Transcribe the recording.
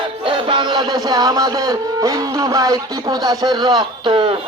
এ বাংলাদেশে আমাদের হিন্দু ভাই টিপু দাসের রক্ত।